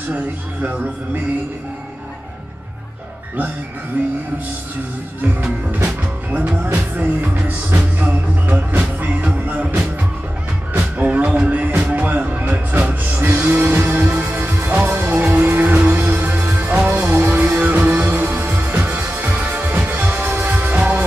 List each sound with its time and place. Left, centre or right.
0.1 s music: right
6.3 s music: right
11.0 s music: right